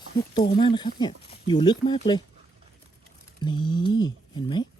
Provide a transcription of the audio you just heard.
ลูกโตมากนะครับเนี่ย อยู่ลึกมากเลย นี่ เห็นไหม